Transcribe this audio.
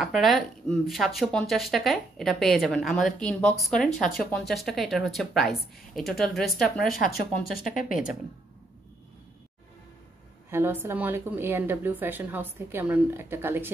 আপনারা 750 টাকায় এটা পেয়ে যাবেন। আমাদেরকে ইনবক্স করেন, 750 টাকা এটার হচ্ছে প্রাইস। এই টোটাল ড্রেসটা আপনারা 750 টাকায় পেয়ে যাবেন। হ্যালো, আসসালামু আলাইকুম। A&W fashion house থেকে আমরা একটা কালেকশন।